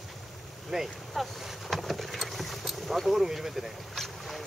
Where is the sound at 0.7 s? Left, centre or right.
Centre.